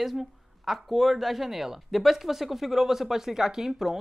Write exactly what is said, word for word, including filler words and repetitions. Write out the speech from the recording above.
Mesmo a cor da janela. Depois que você configurou, você pode clicar aqui em pronto.